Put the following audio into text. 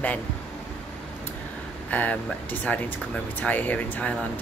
Men deciding to come and retire here in Thailand.